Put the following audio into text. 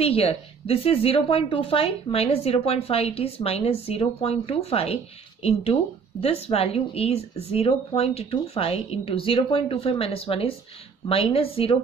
See here, this is 0.25 minus 0.5, it is minus 0.25 into this value is 0.25 into 0.25 minus 1 is minus 0.